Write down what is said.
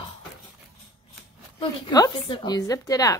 Look, you can fit it up. Oops, you zipped it up.